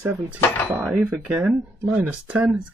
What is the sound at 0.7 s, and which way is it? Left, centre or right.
Speech, right.